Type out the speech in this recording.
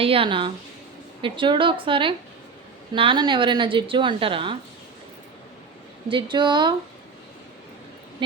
అయ్యానా? ఇటు చూడు ఒకసారి. నాన్నని ఎవరైనా జిజ్జు అంటారా? జిజ్జు.